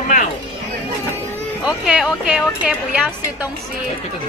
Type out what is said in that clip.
โอเคโอเคโอเค 不要吃东西。